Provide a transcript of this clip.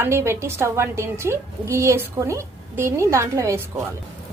బాండీ పెట్టి స్టవ్ అంటించి గీ వేసుకొని దీన్ని దాంట్లో వేసుకోవాలి.